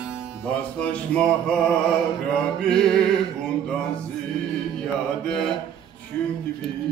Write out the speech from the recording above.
Basaşma harabi bundan ziyade, çünkü.